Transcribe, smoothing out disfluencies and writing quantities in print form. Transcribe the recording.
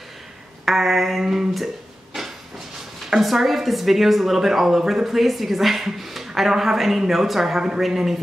And I'm sorry if this video is a little bit all over the place because I don't have any notes or I haven't written anything.